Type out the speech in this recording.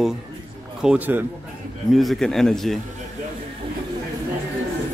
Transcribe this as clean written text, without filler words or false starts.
Culture, music, and energy.